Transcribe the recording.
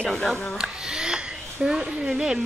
Don't know. Her name.